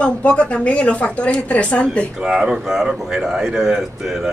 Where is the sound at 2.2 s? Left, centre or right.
Centre.